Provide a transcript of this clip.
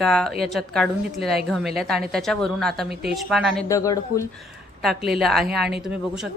याच्यात काढून घेतलेलं आहे घमेल्यात आणि त्याच्यावरून आता मी तेजपान आणि दगडफूल टाकलेलं आहे. आणि तुम्ही बघू शकता.